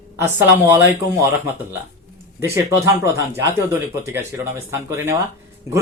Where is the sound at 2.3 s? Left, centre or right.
Centre.